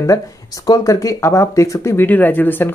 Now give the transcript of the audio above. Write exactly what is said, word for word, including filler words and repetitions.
अंदर स्क्रॉल करके अब आप देख सकते हैं वीडियो रेजोल्यूशन।